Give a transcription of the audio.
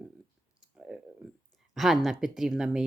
Ганна Петрівна ми.